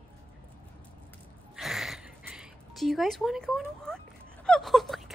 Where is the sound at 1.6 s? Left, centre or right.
Centre.